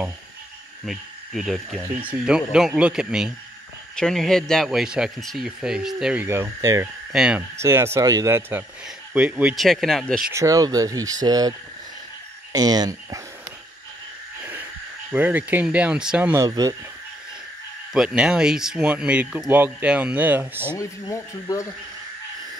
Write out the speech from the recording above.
Let me do that again. I can't see you. Don't look at me. Turn your head that way so I can see your face. There you go. There. Bam. See, I saw you that time. We checking out this trail that he said, and we already came down some of it, but now he's wanting me to walk down this. Only if you want to, brother.